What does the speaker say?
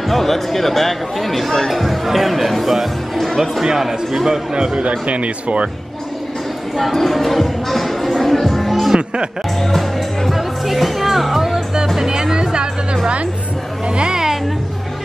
Oh, let's get a bag of candy for Camden, but let's be honest, we both know who that candy's for. I was taking out all of the bananas out of the runts, and then